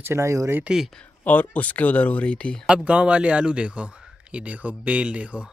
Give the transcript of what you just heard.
चिनाई हो रही थी और उसके उधर हो रही थी। अब गांव वाले आलू देखो, ये देखो बेल देखो।